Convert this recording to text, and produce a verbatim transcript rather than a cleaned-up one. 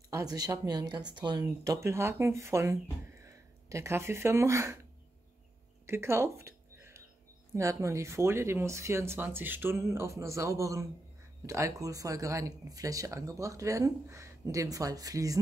Also ich habe mir einen ganz tollen Doppelhaken von der Kaffeefirma gekauft. Und da hat man die Folie, die muss vierundzwanzig Stunden auf einer sauberen, mit Alkohol voll gereinigten Fläche angebracht werden. In dem Fall Fliesen.